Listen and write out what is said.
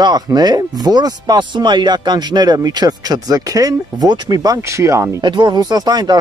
Շահն է, որը սպասում է իր ականջները մինչև չձգեն, ոչ մի բան չի անի։ Այդ որ Ռուսաստանի։